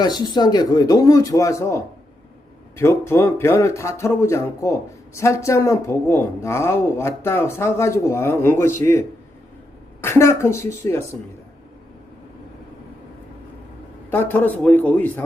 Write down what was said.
실수한 게 그거예요. 너무 좋아서 변을 다 털어보지 않고 살짝만 보고 나왔다 사가지고 온 것이 크나큰 실수였습니다. 딱 털어서 보니까.